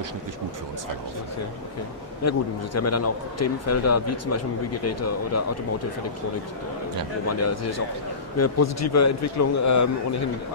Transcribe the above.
Durchschnittlich gut für uns verlaufen. Okay. Ja gut, und Sie haben ja dann auch Themenfelder wie zum Beispiel Mobilgeräte oder Automotive Elektronik, wo man ja sicherlich auch eine positive Entwicklung ohnehin.